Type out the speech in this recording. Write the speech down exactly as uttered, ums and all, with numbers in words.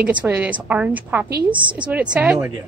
Think it's what it is. Orange poppies is what it said. No idea.